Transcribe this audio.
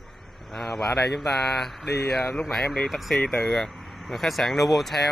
Và ở đây chúng ta đi, lúc nãy em đi taxi từ khách sạn Novotel.